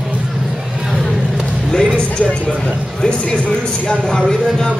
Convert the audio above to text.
Ladies and gentlemen, this is Lucy and Harry. They're now